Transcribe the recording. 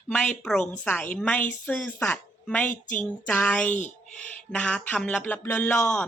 ไม่โปร่งใสไม่ซื่อสัตย์ไม่จริงใจ นะคะทำลับๆล่อๆ